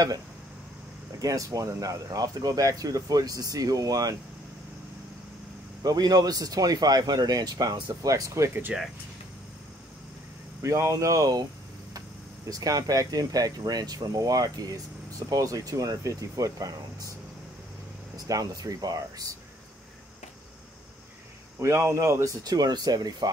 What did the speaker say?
Against one another. I'll have to go back through the footage to see who won. But we know this is 2,500 inch-pounds, the Flex Quickeject. We all know this compact impact wrench from Milwaukee is supposedly 250 foot-pounds. It's down to 3 bars. We all know this is 275.